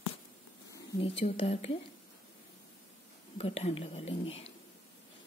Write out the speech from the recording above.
नीचे उतार के गठान लगा लेंगे।